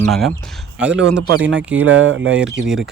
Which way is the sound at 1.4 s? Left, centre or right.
Right.